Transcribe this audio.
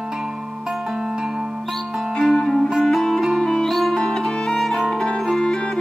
(no speech)